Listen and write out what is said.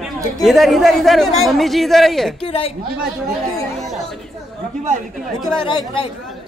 इधर इधर इधर मम्मी जी इधर आइए। विक्की राइट, विक्की भाई, विक्की भाई राइट राइट।